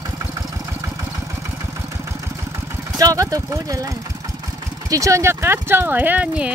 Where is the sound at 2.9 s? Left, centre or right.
Right.